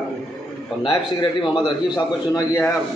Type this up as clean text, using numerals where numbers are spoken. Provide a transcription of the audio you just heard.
और नायब सेक्रेटरी मोहम्मद रकीब साहब को चुना गया है। और।